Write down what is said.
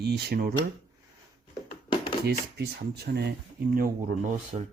이 신호를 DSP 3000에 입력으로 넣었을.